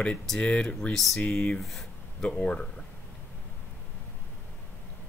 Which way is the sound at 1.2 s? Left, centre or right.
Left.